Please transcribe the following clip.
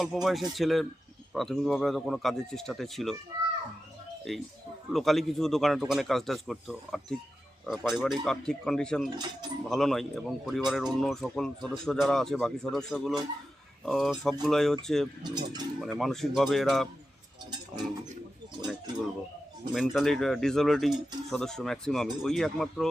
অল্প বয়সের ছেলে, প্রাথমিকভাবে হয়তো কোনো কাজের চেষ্টাতে ছিল, এই লোকালি কিছু দোকানে টোকানে কাজ টাজ করতো। পারিবারিক আর্থিক কন্ডিশন ভালো নয় এবং পরিবারের অন্য সকল সদস্য যারা আছে, বাকি সদস্যগুলো সবগুলোই হচ্ছে মানে মানসিকভাবে এরা মানে কী বলবো, মেন্টালি ডিসএবিলিটি সদস্য ম্যাক্সিমামই। ওই একমাত্র।